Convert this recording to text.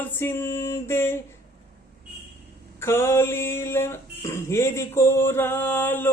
సిందే ఖాళీల ఏది కోరాలో.